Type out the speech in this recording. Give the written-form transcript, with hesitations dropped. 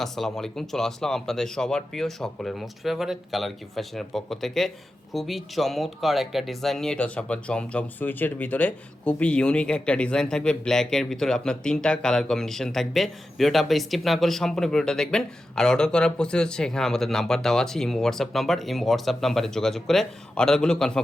আসসালামু আলাইকুম, চলে আসলাম আপনাদের সবার প্রিয় সকলের most favourite colour cube ফ্যাশনের পক্ষ থেকে খুবই চমৎকার একটা ডিজাইন নিয়ে। এটা হচ্ছে আপনার জমজম সুইচের ভিতরে খুবই ইউনিক একটা ডিজাইন থাকবে। ব্ল্যাকের ভিতরে আপনার তিনটা কালার কম্বিনেশন থাকবে। ভিডিওটা আপনি স্কিপ না করে সম্পূর্ণ ভিডিওটা দেখবেন। আর অর্ডার করার প্রসেস হচ্ছে এখানে আমাদের নাম্বার দেওয়া আছে, imo WhatsApp number, imo WhatsApp নাম্বারে যোগাযোগ করে অর্ডারগুলো কনফার্ম।